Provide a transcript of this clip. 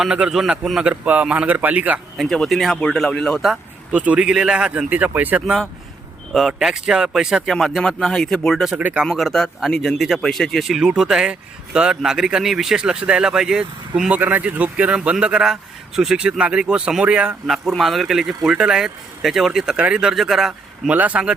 नगर zone, Nagpur महानगरपालिका यांच्या वतीने हा बोर्ड लावलेला होता. तो चोरी गेलेला आहे. हा जनतेच्या पैशातनं, टॅक्सच्या पैशाच्या माध्यमातून हा इथे बोर्ड सगळे कामं करतात आणि जनतेच्या पैशाची अशी लूट होत आहे. तर नागरिकांनी विशेष लक्ष द्यायला पाहिजे. कुंभकर्णाची झोप करणं बंद करा. सुशिक्षित नागरिक व समोर या. नागपूर महानगरपालिकेचे पोर्टल आहेत, त्याच्यावरती तक्रारी दर्ज करा. मला सांगत.